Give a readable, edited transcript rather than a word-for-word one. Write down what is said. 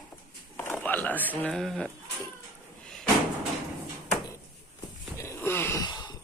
পালাস না।